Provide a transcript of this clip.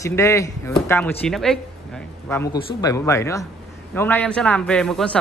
9D, K19FX. Đấy, và một cục sub 717 nữa. Hôm nay em sẽ làm về một con sản.